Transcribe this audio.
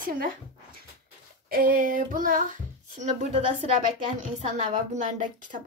Şimdi burada da sıra bekleyen insanlar var. Bunların da kitap.